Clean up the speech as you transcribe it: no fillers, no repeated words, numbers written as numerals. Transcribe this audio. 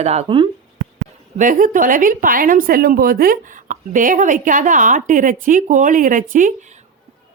ஆகும். வெகு தொலைவில் பயணம் செல்லும்போது வேக வைக்காத ஆட்டு இறைச்சி, கோழி இறைச்சி.